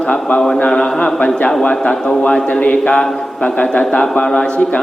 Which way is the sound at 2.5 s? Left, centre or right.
Left.